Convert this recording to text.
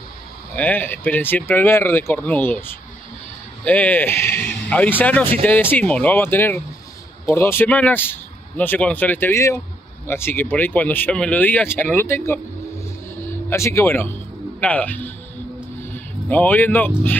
Esperen siempre al verde, cornudos. Avisanos y te decimos, lo vamos a tener por 2 semanas. No sé cuándo sale este video, así que por ahí cuando ya me lo diga ya no lo tengo. Así que bueno, nada. Nos vamos viendo.